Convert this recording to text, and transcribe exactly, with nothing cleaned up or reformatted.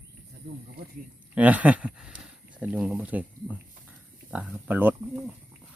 สะดุ้งก็บ่ถึง สะดุ้งก็บ่ถึง ปลาปลารด